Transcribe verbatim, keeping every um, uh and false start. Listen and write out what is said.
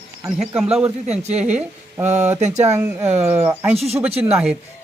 आणि हे कमलावरती त्यांचे हे अ, त्यांच्या ऐंशी शुभचिन्ह आहेत.